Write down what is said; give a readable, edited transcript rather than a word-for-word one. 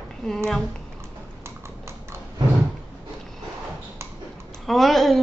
No. I want to.